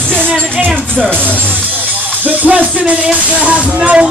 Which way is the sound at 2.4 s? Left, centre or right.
Centre.